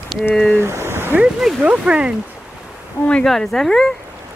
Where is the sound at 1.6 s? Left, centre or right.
Right.